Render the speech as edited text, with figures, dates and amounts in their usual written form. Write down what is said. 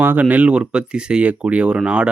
நெல் உற்பத்தி செய்யக்கூடிய ஒரு நாடாக.